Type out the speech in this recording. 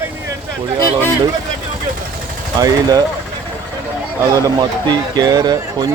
കൊഴിയാളുണ്ട്, അയില, അതുപോലെ മത്തി, കേര, കൊഞ്ച്.